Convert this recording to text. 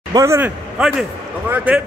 Bogdane, ajde,